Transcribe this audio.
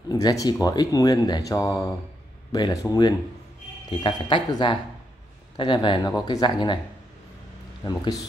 Giá trị của x nguyên để cho b là số nguyên thì ta phải tách nó ra. Tách ra về nó có cái dạng như này, là một cái.